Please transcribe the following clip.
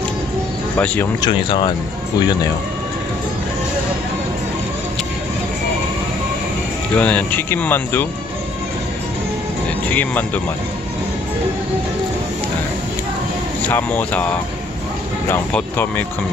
맛이 엄청 이상한 우유네요. 이거는 튀김만두? 네, 튀김만두 맛. 네. 사모사랑 버터밀크.